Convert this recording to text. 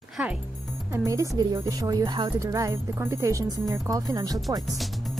Hi, I made this video to show you how to derive the computations in your COL financial reports.